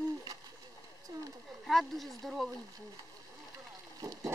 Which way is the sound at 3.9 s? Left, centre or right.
Right.